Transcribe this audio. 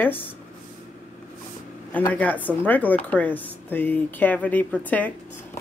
And I got some regular Crest, the Cavity Protect.